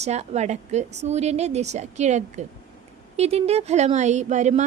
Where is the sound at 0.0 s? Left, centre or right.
Right.